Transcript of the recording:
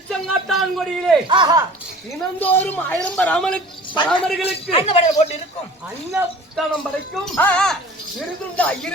செங்காட்டான்குடியிலே தினந்தோறும் 1000 பராமர்களுக்கு போட்டு இருக்கும் அன்னதானம் படைக்கும் திருதுண்ட.